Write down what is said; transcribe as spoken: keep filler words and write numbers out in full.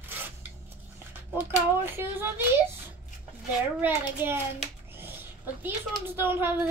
What color shoes are these? They're red again. But these ones don't have